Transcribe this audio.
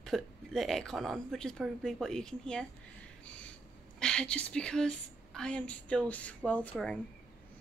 Put the aircon on, which is probably what you can hear. Just because I am still sweltering.